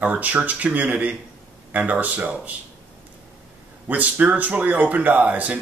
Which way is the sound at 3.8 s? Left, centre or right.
Right.